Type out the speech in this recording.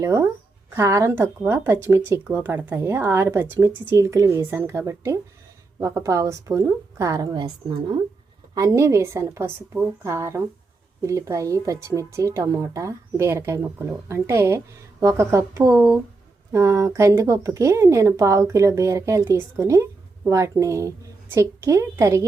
కారం తక్కువ, పచ్చిమిర్చి ఎక్కువ పడతాయి. 6 పచ్చిమిర్చి చీలికలు వేసాను కాబట్టి ఒక పావు స్పూను కారం వేస్తున్నాను. అన్నీ వేసాను, పసుపు, కారం, ఉల్లిపాయ, పచ్చిమిర్చి, టమోటా, బీరకాయ ముక్కలు. అంటే ఒక కప్పు కందిపప్పుకి నేను పావు కిలో బీరకాయలు తీసుకుని వాటిని చెక్కి తరిగి.